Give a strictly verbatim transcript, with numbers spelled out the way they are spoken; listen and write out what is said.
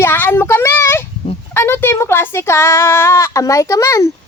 Bayaan mo kami. Ano ti mo klase ka amay ka man?